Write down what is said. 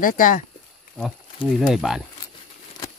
เด้อจ้า เอา ลุยเลยบาดนี้